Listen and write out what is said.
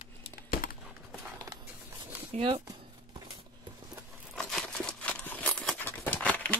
Yep.